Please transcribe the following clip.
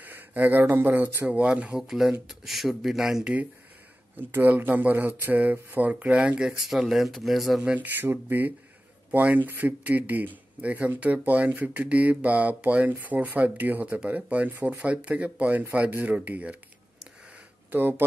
11 নম্বরে হচ্ছে one hook length should be 9D। 12 নম্বরে হচ্ছে for crank extra length measurement should be 0.50 D। এখান থেকে 0.50 ডি বা 0.45 ডি হতে পারে, 0.45 থেকে 0.50 ডি আর কি। তো।